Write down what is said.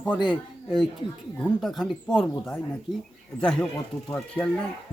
পরে এই ঘন্টাখানিক পর বোধ হয় নাকি, যাই হোক অত তো আর খেয়াল নেই।